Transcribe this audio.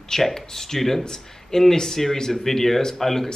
Czech students. In this series of videos, I look at